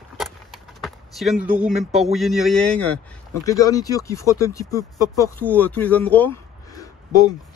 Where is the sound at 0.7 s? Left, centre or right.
Centre.